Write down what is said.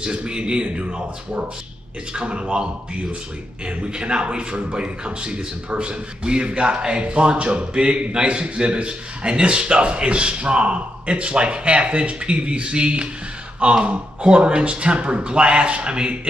It's just me and Deena doing all this work. It's coming along beautifully, and we cannot wait for everybody to come see this in person. We have got a bunch of big, nice exhibits, and this stuff is strong. It's like half-inch PVC, quarter-inch tempered glass. I mean,